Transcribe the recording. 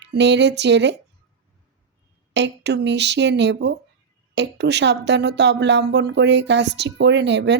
নেড়ে চেড়ে একটু মিশিয়ে নেব। একটু সাবধানতা অবলম্বন করে এই কাজটি করে নেবেন।